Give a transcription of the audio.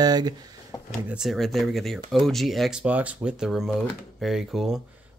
I think that's it right there. We got the OG Xbox with the remote. Very cool.